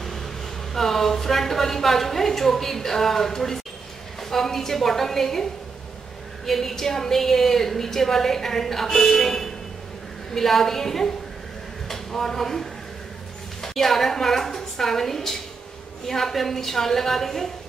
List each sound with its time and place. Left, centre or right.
0.7 s a woman's voice: centre